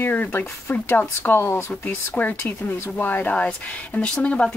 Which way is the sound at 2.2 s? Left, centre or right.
Left.